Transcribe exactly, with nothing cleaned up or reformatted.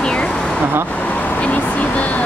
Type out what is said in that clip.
Here. Uh-huh. And you see the